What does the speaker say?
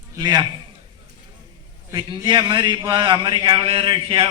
இல்லையா? இப்போ இந்தியா மாதிரி இப்போ அமெரிக்காவில், ரஷ்யா,